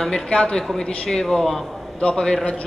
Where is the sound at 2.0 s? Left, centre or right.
Left.